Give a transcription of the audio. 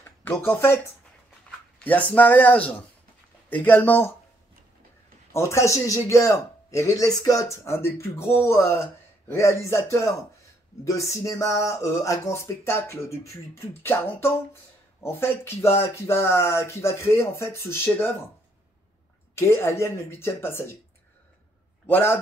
Donc en fait, il y a ce mariage également entre H.R. Giger et Ridley Scott, un des plus gros réalisateurs de cinéma à grand spectacle depuis plus de 40 ans, en fait, qui va créer en fait ce chef-d'œuvre qui est Alien le 8e passager. Voilà.